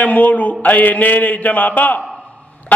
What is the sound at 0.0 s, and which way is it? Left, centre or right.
A man's voice, left.